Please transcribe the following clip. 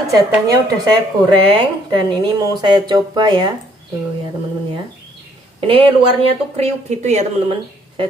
Jadahnya udah saya goreng dan ini mau saya coba ya. Tuh ya teman-teman ya. Ini luarnya tuh kriuk gitu ya teman-teman. Saya